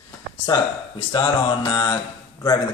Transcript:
So we start on grabbing the